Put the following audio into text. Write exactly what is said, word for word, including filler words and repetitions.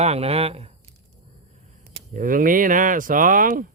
างนะฮะ อยู่ตรงนี้นะสอง